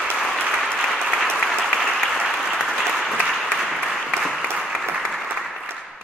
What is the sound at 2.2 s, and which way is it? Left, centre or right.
Applause, centre.